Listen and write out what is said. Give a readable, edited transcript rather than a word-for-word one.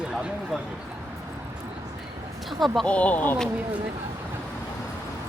라면 가게. 차가 막. 어어. 어머, 미안해.